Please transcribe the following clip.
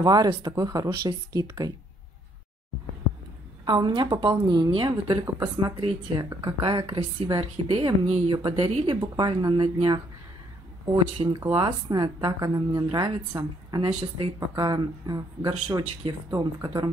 Товары с такой хорошей скидкой. А у меня пополнение. Вы только посмотрите, какая красивая орхидея. Мне ее подарили буквально на днях. Очень классная, так она мне нравится. Она еще стоит пока в горшочке, в том, в котором